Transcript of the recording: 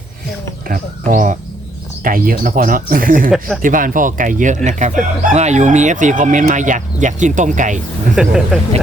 ครับก็ ไก่เยอะนะพ่อเนาะ ที่บ้านพ่อไก่เยอะนะครับ ว่าอยู่มี FC คอมเมนต์มาอยากกินต้มไก่ อยาก